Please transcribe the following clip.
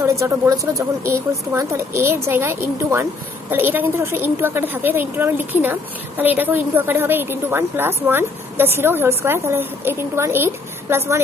তাহলে যত বলেছিল যখন এ ইকুয়ালস টু 1, তাহলে এ এর জায়গায় ইন্টু 1, তাহলে এটা কিন্তু সবসময় ইন্টু আকারে থাকে, তাই ইন্টু আমি লিখি না, তাহলে এটাকেও ইন্টু আকারে হবে 8 ইন্টু 1 প্লাস 1 যা ছিল হোল স্কোয়ার, তাহলে 8 into 1 8 plus 1।